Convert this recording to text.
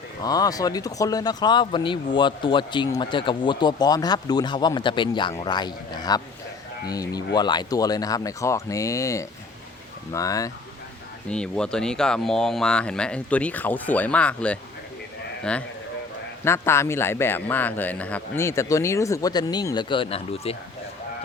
อ๋อสวัสดีทุกคนเลยนะครับ วันนี้วัวตัวจริงมาเจอกับวัวตัวปลอมนะครับ ดูนะครับว่ามันจะเป็นอย่างไรนะครับ นี่มีวัวหลายตัวเลยนะครับ ในคอกนี้ เห็นไหม นี่วัวตัวนี้ก็มองมาเห็นไหมตัวนี้เขาสวยมากเลย นะ หน้าตามีหลายแบบมากเลยนะครับ นี่แต่ตัวนี้รู้สึกว่าจะนิ่งเหลือเกินอ่ะดูสิ